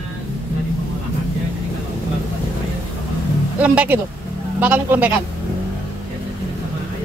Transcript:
Dari pengolahannya, jadi kalau terlalu banyak air Lembek itu. Bakalan kelembekan.